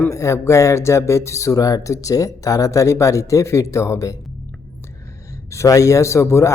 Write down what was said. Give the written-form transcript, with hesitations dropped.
এবগা এরজা বেত সুরা অর্থ হচ্ছে তাড়াতাড়ি বাড়িতে ফিরতে হবে। সোয়াইয়া সবুর।